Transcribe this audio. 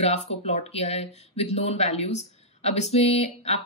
Graph को plot किया है with known values. अब इसमें आप